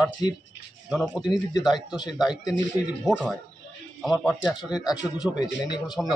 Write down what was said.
প্রার্থীর জনপ্রতিনিধির যে দায়িত্ব, সেই দায়িত্বের নিরিখে যদি ভোট হয়, আমার প্রার্থী 100 100 200 পেয়েছেন, এ নিয়ে কোনো সন্দেহ।